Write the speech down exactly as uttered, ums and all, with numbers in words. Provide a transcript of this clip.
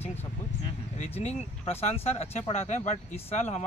सब कुछ। रीजनिंग प्रशांत सर अच्छे पढ़ाते हैं, बट इस साल हमारे।